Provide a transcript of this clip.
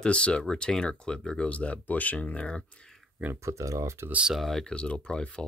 This retainer clip, there goes that bushing there. We're going to put that off to the side because it'll probably fall.